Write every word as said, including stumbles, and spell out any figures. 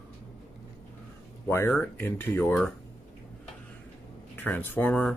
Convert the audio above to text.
Wire into your transformer.